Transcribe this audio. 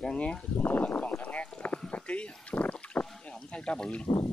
Cá ngát thì tôi nói là con cá ngát là cá ký à, chứ không thấy cá bự.